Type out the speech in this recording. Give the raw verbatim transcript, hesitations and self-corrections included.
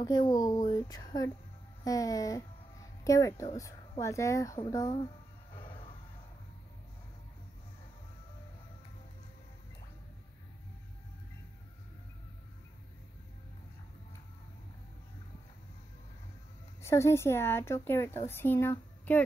機會會出誒 Gyarados 或者好多。首先試下捉 Gyarados 先啦。